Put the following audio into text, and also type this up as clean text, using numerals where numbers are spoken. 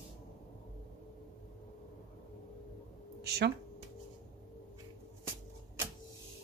Еще.